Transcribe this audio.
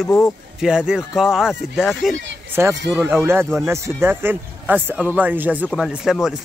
في هذه القاعة في الداخل، سيفطر الأولاد والناس في الداخل. أسأل الله أن يجازيكم عن الإسلام والإسلام.